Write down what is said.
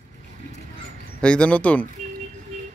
এইটা নতুন।